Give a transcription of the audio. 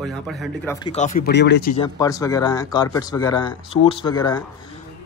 और यहाँ पर हैंडीक्राफ्ट की काफ़ी बढ़िया बढ़िया चीज़ें हैं, पर्स वगैरह हैं, कारपेट्स वगैरह हैं, सूट्स वगैरह हैं।